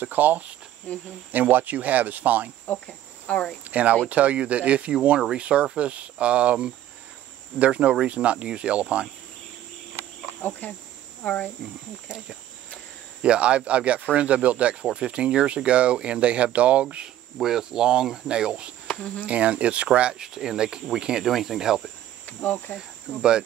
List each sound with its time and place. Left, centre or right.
0.0 s speech: right
0.9 s speech: left
1.3 s speech: right
2.9 s speech: left
3.6 s speech: right
10.6 s insect: left
11.2 s speech: left
12.1 s speech: right
17.4 s speech: centre
19.2 s speech: right
20.2 s speech: centre
21.2 s speech: centre
22.2 s insect: left